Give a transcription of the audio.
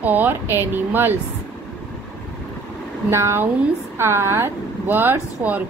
or animals. Nouns are words for